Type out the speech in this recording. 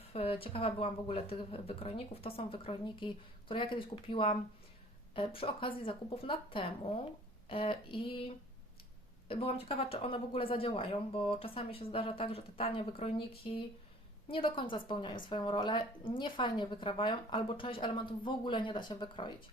Ciekawa byłam w ogóle tych wykrojników. To są wykrojniki, które ja kiedyś kupiłam przy okazji zakupów na Temu i byłam ciekawa, czy one w ogóle zadziałają, bo czasami się zdarza tak, że te tanie wykrojniki nie do końca spełniają swoją rolę, nie fajnie wykrawają, albo część elementów w ogóle nie da się wykroić.